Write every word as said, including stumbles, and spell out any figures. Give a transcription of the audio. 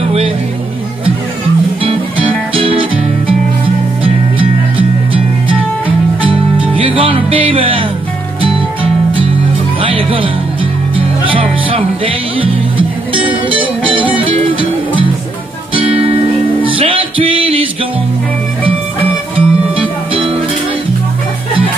Away. You're gonna, baby, are you gonna suffer someday? That thrill is gone.